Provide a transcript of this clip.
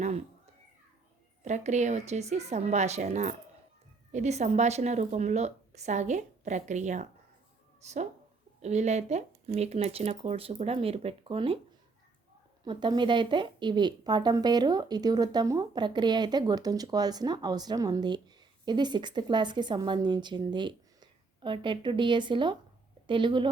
ప్రక్రియ వచ్చేసి సంభాషణ. ఇది సంభాషణ రూపంలో సాగే ప్రక్రియ. సో వీలైతే మీకు నచ్చిన కోడ్స్ కూడా మీరు పెట్టుకొని మొత్తం మీద అయితే ఇవి పాఠం పేరు, ఇతివృత్తము, ప్రక్రియ అయితే గుర్తుంచుకోవాల్సిన అవసరం ఉంది. ఇది 6th క్లాస్కి సంబంధించింది. టెట్ డిఎస్సిలో తెలుగులో.